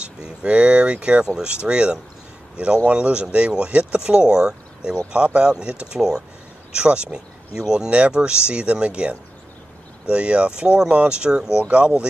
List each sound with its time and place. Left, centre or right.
0.0 s speech: right